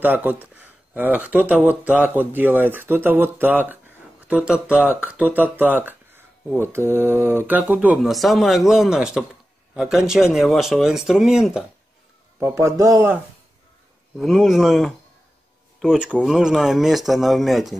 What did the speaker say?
Так вот, кто-то вот так вот делает, кто-то вот так, кто-то так, кто-то так. Вот, как удобно. Самое главное, чтобы окончание вашего инструмента попадало в нужную точку, в нужное место на вмятине.